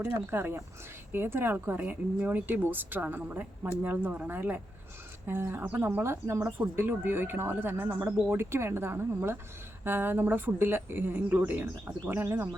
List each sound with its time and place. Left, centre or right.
0.0 s speech: right